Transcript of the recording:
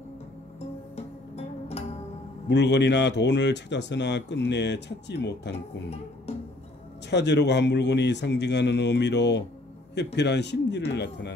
물건이나 돈을 찾았으나 끝내 찾지 못한 꿈. 찾으려고 한 물건이 상징하는 의미로 회피란 심리를 나타난.